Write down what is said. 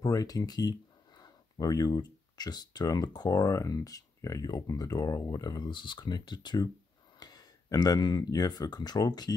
Operating key, where you just turn the core and you open the door or whatever this is connected to. And then you have a control key.